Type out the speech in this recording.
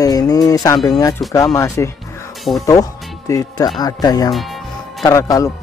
Ini sampingnya juga masih utuh, tidak ada yang terkalup.